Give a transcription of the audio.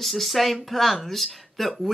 The same plans that